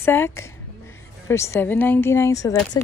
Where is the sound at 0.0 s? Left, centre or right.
Centre.